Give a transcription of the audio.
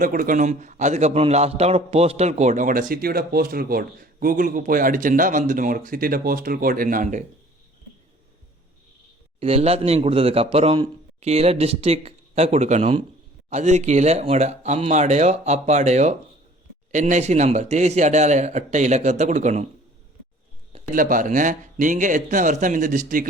கொடுக்கணும். அதுக்கப்புறம் லாஸ்ட்டாக உங்களோட போஸ்டல் கோட், உங்களோட சிட்டியோட போஸ்டல் கோட் கூகுளுக்கு போய் அடிச்சுட்டா வந்துடும் உங்களுக்கு சிட்டியோட போஸ்டல் கோட் என்னாண்டு. இது எல்லாத்தையும் கொடுத்ததுக்கப்புறம் கீழே டிஸ்ட்ரிக்டை கொடுக்கணும். அது கீழே உங்களோட அம்மாடையோ அப்பாடையோ என்ஐசி நம்பர், தேசிய அடையாள அட்டை இலக்கத்தை கொடுக்கணும். இதில் பாருங்கள், நீங்கள் எத்தனை வருஷம் இந்த டிஸ்ட்ரிக்டில்.